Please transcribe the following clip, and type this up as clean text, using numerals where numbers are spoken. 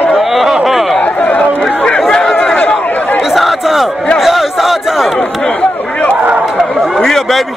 It's our time. Yeah, it's our time. We here, baby.